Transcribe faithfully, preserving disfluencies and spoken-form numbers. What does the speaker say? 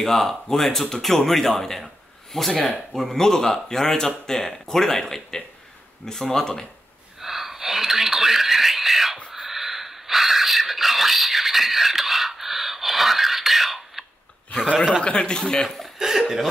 が、ごめん、ちょっと今日無理だわ、みたいな。申し訳ない。俺もう喉がやられちゃって、来れないとか言って。で、その後ね。本当に声が出ないんだよ。まさか自分が青木真也みたいになるとは思わなかったよ。いや、これ送られてきて。